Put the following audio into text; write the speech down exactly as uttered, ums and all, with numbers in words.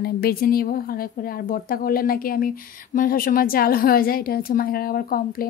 বেজে নিব হালকা করে। আর ভর্তা করলে নাকি আমি মানে সবসময় জাল হয়ে যায়, এটা হচ্ছে মায়ের আবার কমপ্লেন।